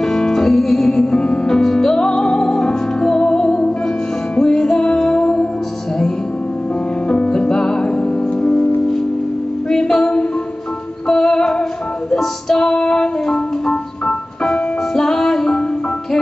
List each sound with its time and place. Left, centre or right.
0.0 s music: centre
7.1 s music: centre
9.7 s music: centre